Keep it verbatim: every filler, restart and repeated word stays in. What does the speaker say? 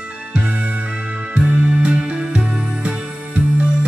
(no speech)